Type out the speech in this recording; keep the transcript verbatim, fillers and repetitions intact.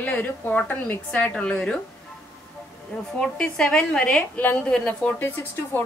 ഒരു cotton mix ആയിട്ടുള്ള ഒരു ഫോർട്ടി സെവൻ വരെ ലെങ്ത് വരുന്ന forty six to.